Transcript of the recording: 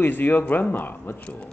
Is your grandma? 맞죠?